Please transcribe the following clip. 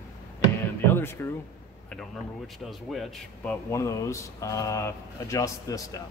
And the other screw, I don't remember which does which, but one of those adjusts this step.